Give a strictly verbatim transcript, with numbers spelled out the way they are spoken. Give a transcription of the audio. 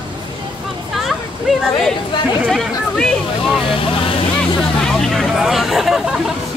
Comme ça? Oui, oui, oui. Oui.